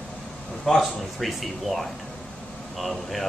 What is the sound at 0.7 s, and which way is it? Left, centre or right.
Speech, centre.